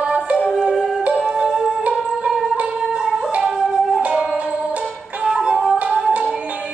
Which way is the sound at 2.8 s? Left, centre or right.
Centre.